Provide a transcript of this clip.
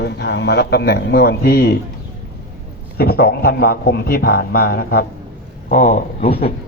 ดินทางมารับตำแหน่งเมื่อวันที่ 12 ธันวาคมที่ผ่านมานะครับ ก็รู้สึก